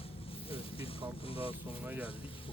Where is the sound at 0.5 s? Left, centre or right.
Centre.